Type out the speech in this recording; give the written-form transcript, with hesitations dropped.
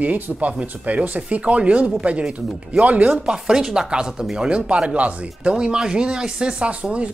Do pavimento superior, você fica olhando para o pé direito duplo e olhando para frente da casa também, olhando para a área de lazer. Então imaginem as sensações.